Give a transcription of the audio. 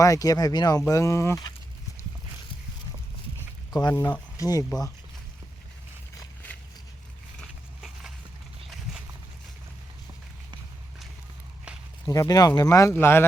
ให้เก็บให้พี่น้องเบิ่ง ก่อนเนาะมีอีกบ่ นี่ครับพี่น้องได้มาหลายแล้ว